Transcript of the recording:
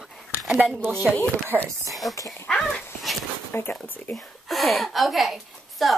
And then we'll show you hers. Okay. Ah! I can't see. Okay. Okay. So.